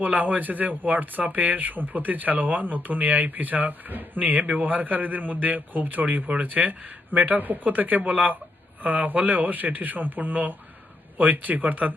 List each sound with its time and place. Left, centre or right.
0.0 s speech: right